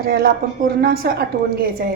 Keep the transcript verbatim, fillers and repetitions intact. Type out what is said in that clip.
तर याला आपण पूर्ण असं आटवून घ्यायचं आहे.